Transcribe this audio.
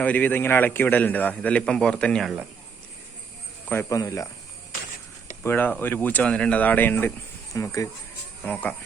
ഒരുവിധം ഇങ്ങനെ ഇളക്കി വിടലുണ്ട്. ഇതെല്ലാം ഇപ്പം പുറത്ത് തന്നെയാണുള്ളത്, കുഴപ്പമൊന്നുമില്ല. ഇപ്പോൾ ഇവിടെ ഒരു പൂച്ച വന്നിട്ടുണ്ട്, അത് അവിടെ ഉണ്ട്, നമുക്ക് നോക്കാം.